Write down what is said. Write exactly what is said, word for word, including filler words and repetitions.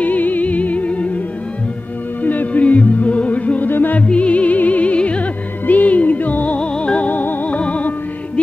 Le plus beau jour de ma vie, ding dong.